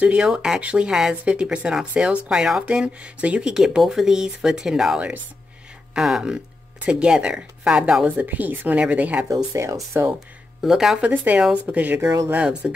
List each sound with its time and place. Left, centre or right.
0.0 s speech: centre
9.3 s speech: right
10.6 s speech: centre
11.0 s speech: right
12.0 s speech: right
12.3 s speech: centre